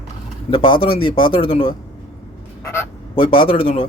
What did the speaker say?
എന്റെ പാത്രം എന്ത് ചെയ്യും? പാത്രം എടുത്തോണ്ട് വാ, പോയി പാത്രം എടുത്തോണ്ട് വാ.